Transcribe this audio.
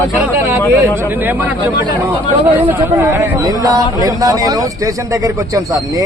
నిన్న నేను స్టేషన్ దగ్గరికి వచ్చాను సార్.